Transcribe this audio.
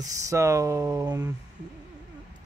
So.